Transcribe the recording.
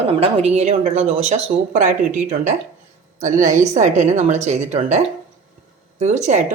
നമ്മുടെ മുരിങ്ങയില കൊണ്ടുള്ള ദോശ സൂപ്പറായിട്ട് കിട്ടിയിട്ടുണ്ട്. നല്ല നൈസായിട്ട് തന്നെ നമ്മൾ ചെയ്തിട്ടുണ്ട്. തീർച്ചയായിട്ടും.